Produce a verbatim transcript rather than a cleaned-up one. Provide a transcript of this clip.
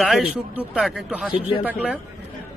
যাই সুখ দুঃখ থাক, একটু হাসি খুশি থাকলে।